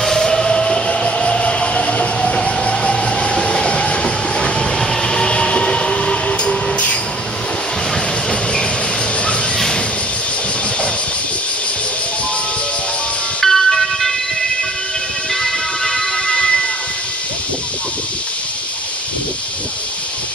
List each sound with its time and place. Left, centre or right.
0.0 s train: centre; by 7.0 s left
13.4 s music: centre
15.8 s music: left